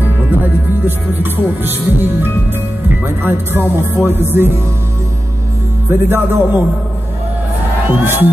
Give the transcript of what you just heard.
Und all die Widersprüche totgeschwiegen. Mein Albtraum auf voll gesehen. Seid ihr da, Dortmund? Und ich